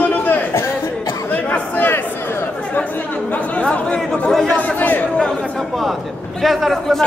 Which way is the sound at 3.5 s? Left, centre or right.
Centre.